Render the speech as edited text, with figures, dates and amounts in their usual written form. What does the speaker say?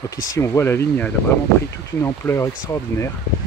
Donc ici on voit la vigne, elle a vraiment pris toute une ampleur extraordinaire.